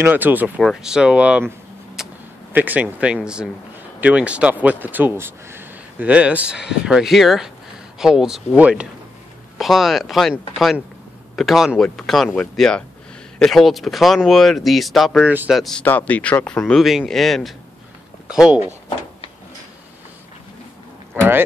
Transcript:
You know what tools are for. So, fixing things and doing stuff with the tools. This right here holds wood. Pecan wood, yeah. It holds pecan wood, the stoppers that stop the truck from moving, and coal. All right.